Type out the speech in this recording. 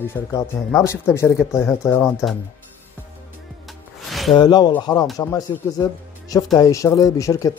بشركات، يعني ما شفتها بشركة طيران ثانية. لا والله حرام، مشان ما يصير كذب، شفتها هي الشغلة بشركة.